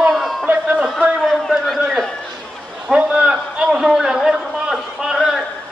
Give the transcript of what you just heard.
Plek nummer 2 wil ik bijna zeggen. Van Ammerzoyen, Wouter Maas. Maar.